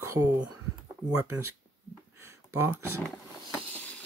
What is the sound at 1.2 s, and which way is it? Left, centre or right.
Speech, centre.